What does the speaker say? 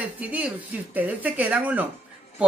Decidir si ustedes se quedan o no.